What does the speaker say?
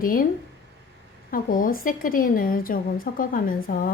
그린하고 sap green을 조금 섞어가면서.